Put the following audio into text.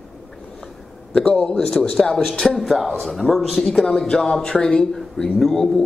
The goal is to establish 10,000 emergency economic job training, renewable